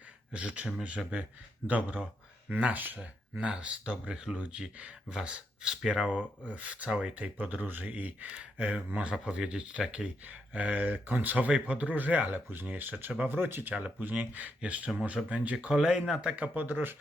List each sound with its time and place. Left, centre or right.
0.3 s speech: right
3.3 s speech: centre
9.1 s speech: centre
15.7 s speech: centre
16.3 s speech: right